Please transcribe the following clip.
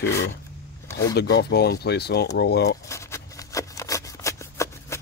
To hold the golf ball in place so it won't roll out.